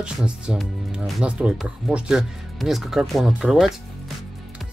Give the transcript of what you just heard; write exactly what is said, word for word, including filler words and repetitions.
В настройках. Можете несколько окон открывать.